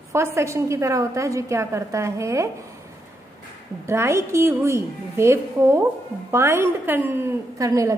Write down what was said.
First section की तरह होता है, जो क्या करता है, ड्राई की हुई वेव को बाइंड करने लग।